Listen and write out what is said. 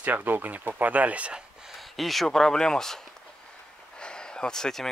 Долго не попадались. И еще проблема с этими.